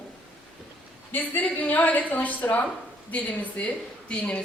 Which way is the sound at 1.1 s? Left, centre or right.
Left.